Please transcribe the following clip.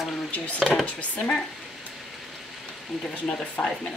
I will reduce it down to a simmer and give it another 5 minutes.